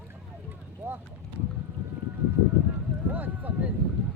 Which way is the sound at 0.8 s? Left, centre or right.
Right.